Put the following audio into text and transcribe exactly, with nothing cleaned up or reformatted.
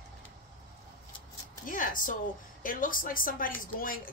Yeah, so it looks like somebody's going,